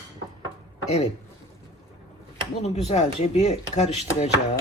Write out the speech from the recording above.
Evet. Bunu güzelce bir karıştıracağım.